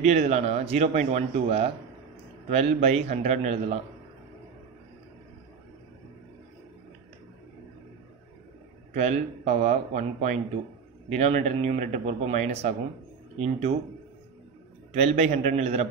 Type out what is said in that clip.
எப்படி எழுதலாம்னா 0.12வை 12 பை 100னு எழுதலாம். 12 power 1.2, denominator numerator போகிறப்போ மைனஸ் ஆகும், இன்டூ 12 பை 100னு எழுதுகிறப்ப.